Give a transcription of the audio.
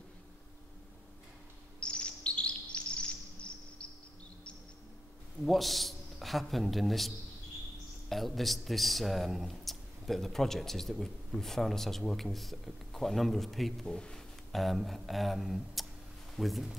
What's happened in this bit of the project is that we've found ourselves working with quite a number of people with